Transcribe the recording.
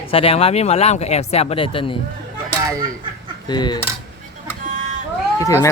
แสดงว่ามีหมอลำกับแอบแซบบ่ได้ตัวนี้ บ่ได้ คือคิดถึงแม่